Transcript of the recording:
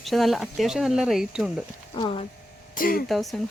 പക്ഷെ നല്ല അത്യാവശ്യം നല്ല റേറ്റും ഉണ്ട്. 3000.